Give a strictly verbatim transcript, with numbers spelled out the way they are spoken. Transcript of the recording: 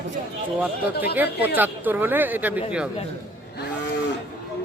চুয়াত্তর থেকে পঁচাত্তর হলে এটা বিক্রি হবে।